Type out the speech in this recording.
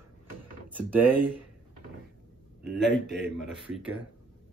Today, leg day, motherfreaker.